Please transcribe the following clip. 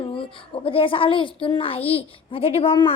ఉపదేశాలు ఇస్తున్నాయి. మొదటి బొమ్మ.